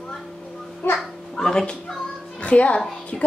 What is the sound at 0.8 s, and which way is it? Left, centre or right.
Speech, left.